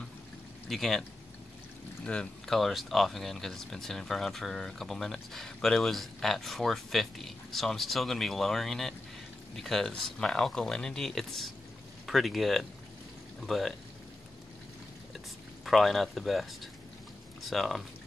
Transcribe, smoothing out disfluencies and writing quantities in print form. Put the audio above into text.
You can't, the color's off again because it's been sitting around for a couple minutes, but it was at 450, so I'm still going to be lowering it because my alkalinity, it's pretty good, but it's probably not the best. So I'm